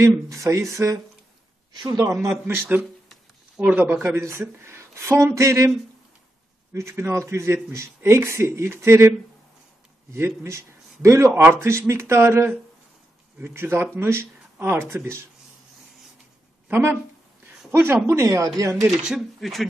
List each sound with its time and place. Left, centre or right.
0.0 s speech: right
1.8 s speech: right
2.4 s speech: right
3.8 s speech: right
6.7 s speech: right
10.1 s a man's voice: right
13.6 s speech: right
16.6 s speech: right
18.9 s speech: centre